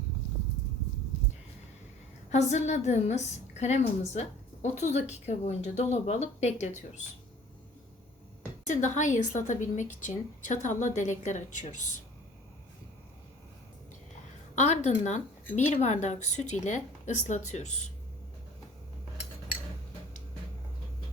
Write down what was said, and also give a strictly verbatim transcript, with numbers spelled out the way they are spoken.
Hazırladığımız kremamızı otuz dakika boyunca dolaba alıp bekletiyoruz. Daha iyi ıslatabilmek için çatalla delikler açıyoruz. Ardından bir bardak süt ile ıslatıyoruz.